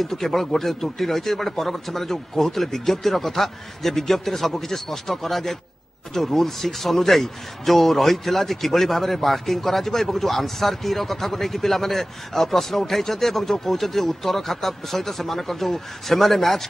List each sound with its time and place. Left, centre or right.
0.0 s a man's voice: centre